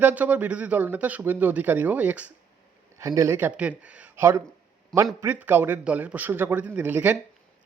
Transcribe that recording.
বিধানসভার বিরোধী দলনেতা শুভেন্দু অধিকারীও এক্স হ্যান্ডেলে ক্যাপ্টেন হরমনপ্রীত কাউরের দলের প্রশংসা করেছেন। তিনি লেখেন,